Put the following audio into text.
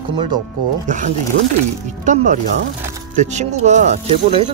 그물도 없고. 야, 근데 이런 데 있단 말이야. 내 친구가 제보를 해줬.